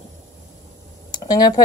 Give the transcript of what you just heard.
I'm going to put